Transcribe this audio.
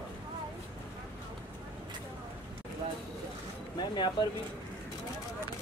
Ma'am यहाँ पर भी।